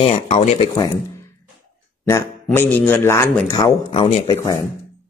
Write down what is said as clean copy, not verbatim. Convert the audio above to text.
เอาเนี่ยไปแขวน นะไม่มีเงินล้านเหมือนเขาเอาเนี่ยไปแขวน